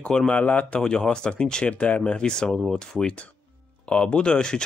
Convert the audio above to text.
Mikor már látta, hogy a harcnak nincs értelme, visszavonulót fújt. A budaörsi.